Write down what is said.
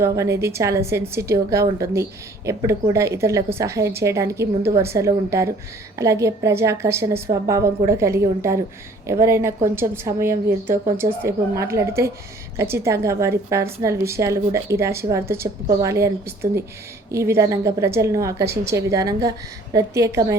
అనేది చాలా సెన్సిటివ్గా ఉంటుంది. ఎప్పుడు కూడా ఇతరులకు సహాయం చేయడానికి ముందు వరుసలో ఉంటారు. అలాగే ప్రజాకర్షణ స్వభావం కూడా కలిగి ఉంటారు. ఎవరైనా కొంచెం సమయం వీరితో కొంచెం సేపు మాట్లాడితే ఖచ్చితంగా వారి పర్సనల్ విషయాలు కూడా ఈ రాశి వారితో చెప్పుకోవాలి అనిపిస్తుంది. ఈ విధానంగా ప్రజలను ఆకర్షించే విధానంగా ప్రత్యేకమైన.